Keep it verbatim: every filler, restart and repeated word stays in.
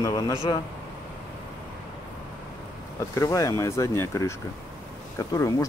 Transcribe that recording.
Ножа открываемая задняя крышка, которую можно